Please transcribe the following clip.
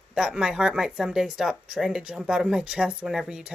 That my heart might someday stop trying to jump out of my chest whenever you touch.